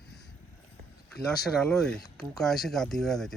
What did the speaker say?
ফ্ল্যাশের আলোয় পোকা এসে গাদি হয়ে যাইতেছে।